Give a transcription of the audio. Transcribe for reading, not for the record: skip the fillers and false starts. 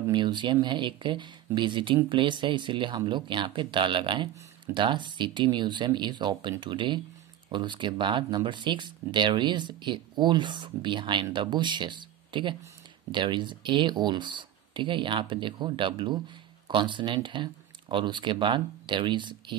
Museum है, एक visiting place है, इसीलिए हम लोग यहाँ पे द लगाएं। The city museum is open today. और उसके बाद number 6, there is a wolf behind the bushes, ठीक है, there is a wolf, ठीक है, यहाँ पे देखो डब्लू कॉन्सोनेंट है और उसके बाद there is